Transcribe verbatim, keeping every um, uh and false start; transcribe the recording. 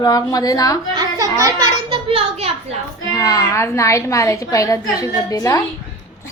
Blog मध्ये ना. आज सकाळपर्यंत ब्लॉग आहे आपला. हा, आज नाईट मारायची पहिल्याच दिवशी गुड्डीला.